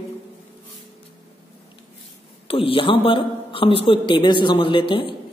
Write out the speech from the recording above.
तो यहां पर हम इसको एक टेबल से समझ लेते हैं।